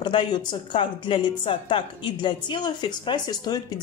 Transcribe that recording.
Продается как для лица, так и для тела. В фикс-прайсе стоит